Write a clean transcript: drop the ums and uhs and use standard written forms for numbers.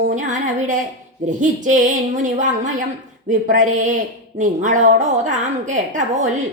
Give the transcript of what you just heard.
ഞാനവിടെ ഗ്രഹിച്ചേൻ മുനിവാങ്മയം. വിപ്രരെ നിങ്ങളോടോതാം കേട്ടപോൽ.